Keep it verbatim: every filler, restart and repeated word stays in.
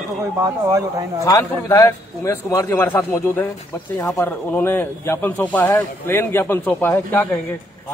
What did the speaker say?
तो कोई बात आवाज उठाई ना। खानपुर विधायक उमेश कुमार जी हमारे साथ मौजूद हैं। बच्चे यहाँ पर उन्होंने ज्ञापन सौंपा है, प्लेन ज्ञापन सौंपा है, क्या कहेंगे?